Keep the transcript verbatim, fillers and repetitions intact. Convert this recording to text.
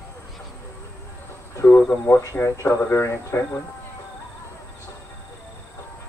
Two of them watching each other very intently.